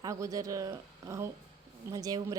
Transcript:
अगोदर म्हणजे उंबऱ्या.